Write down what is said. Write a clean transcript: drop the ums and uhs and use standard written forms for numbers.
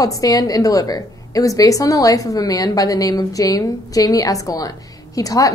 Called Stand and Deliver. It was based on the life of a man by the name of Jamie Escalante. He taught